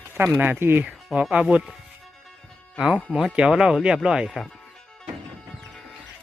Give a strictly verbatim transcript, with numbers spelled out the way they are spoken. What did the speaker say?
ทำหน้าที่ออกอาวุธ เอาหมอเจ๋วเล่าเรียบร้อยครับ